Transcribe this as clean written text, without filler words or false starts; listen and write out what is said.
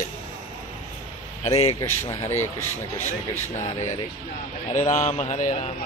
Hare Krishna Hare Krishna Krishna Krishna Hare Hare, Hare Rama Hare Rama.